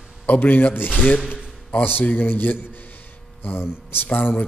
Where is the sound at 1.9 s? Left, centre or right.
Left.